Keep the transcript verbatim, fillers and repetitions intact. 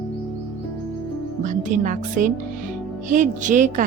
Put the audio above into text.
भंते नागसेन, हे जे काही.